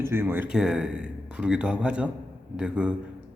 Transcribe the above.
뭐 이렇게 부르기도 하고 하죠. 근데 그